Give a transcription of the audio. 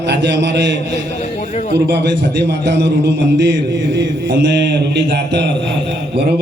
આજે અમારે પૂર્વાભાઈ સધી માતાનું રૂડું મંદિર અને રૂડી જાતર, બરોબર.